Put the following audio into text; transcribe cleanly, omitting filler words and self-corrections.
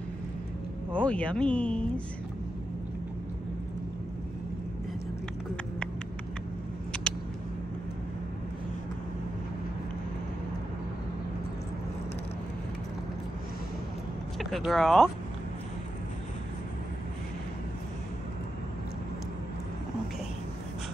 Oh, yummies. That's a pretty girl. Good girl. Okay.